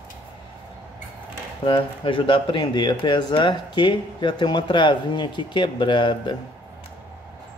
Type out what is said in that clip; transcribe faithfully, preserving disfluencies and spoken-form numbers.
Para ajudar a prender, apesar que já tem uma travinha aqui quebrada.